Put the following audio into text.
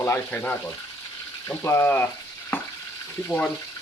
ล้างชัยนาทก่อน น้ำปลา พริกป่น